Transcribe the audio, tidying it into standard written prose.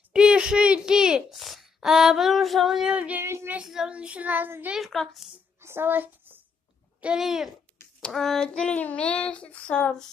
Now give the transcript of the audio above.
Пишите. Потому что у нее в 9 месяцев начинается стрижка. Осталось 3 месяца.